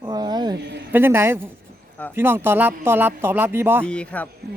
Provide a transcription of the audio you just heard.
โอ้ยเป็นจังได พี่น้องตอบรับดีบ่ ดีครับ